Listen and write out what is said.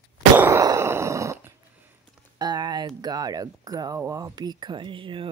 I gotta go because.